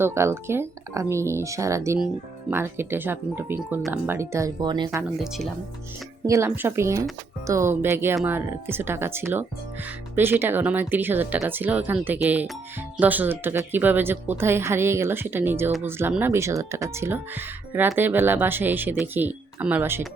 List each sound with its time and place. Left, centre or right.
0.0 s speech: centre
4.9 s speech: centre